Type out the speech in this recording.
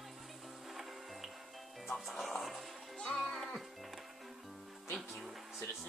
Thank you, citizen.